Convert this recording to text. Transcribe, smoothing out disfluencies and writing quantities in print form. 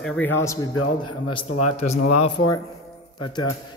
Every house we build, unless the lot doesn't allow for it. But